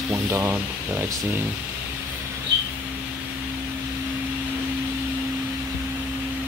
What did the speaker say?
One dog that I've seen.